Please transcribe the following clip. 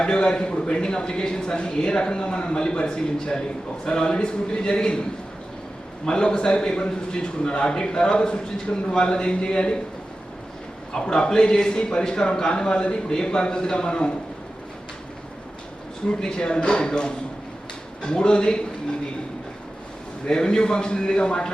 RDO గారికి ఇప్పుడు pending applications అన్ని ఏ రకంగా మనం మళ్ళీ పరిశీలించాలి? ఒకసారి ఆల్రెడీ స్క్రూటినీ జరిగింది, మళ్ళీ ఒకసారి పేపర్ని సృష్టించుకున్నారు. ఆ డేట్ తర్వాత సృష్టించుకున్న వాళ్ళది ఏం చేయాలి? అప్పుడు అప్లై చేసి పరిష్కారం కాని వాళ్ళది ఇప్పుడు ఏ పద్ధతిగా మనం స్క్రూటినీ చేయాలంటే రెండో అంశం. మూడోది, ఇది రెవెన్యూ ఫంక్షనరీగా మాట్లాడే.